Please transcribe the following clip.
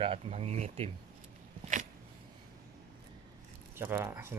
At mangingitim. Tsaka.